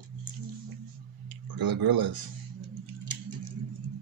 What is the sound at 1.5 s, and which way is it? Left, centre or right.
Speech, right.